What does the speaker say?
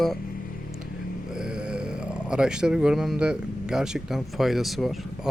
Araçları görmemde gerçekten faydası var.